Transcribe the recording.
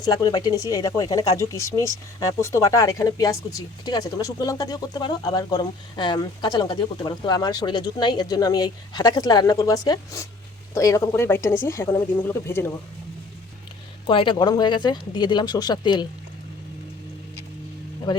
খেসলা করে বাইটে নিয়েছি। এই দেখো এখানে কাজু কিশমিশ, পোস্ত বাটা, আর এখানে পেঁয়াজ কুচি, ঠিক আছে। তোমরা শুকনো লঙ্কা দিয়েও করতে পারো, আবার গরম কাঁচা লঙ্কা দিয়েও করতে পারো। তো আমার শরীরে জুত নাই, এর জন্য আমি এই হাতা খেসলা রান্না করবো আজকে। তো এরকম করে বাইটটা নিয়েছি। এখন আমি ডিমগুলোকে ভেজে নেবো। কড়াইটা গরম হয়ে গেছে, দিয়ে দিলাম সরষার তেল। এবারে।